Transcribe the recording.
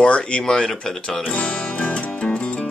Or E minor pentatonic.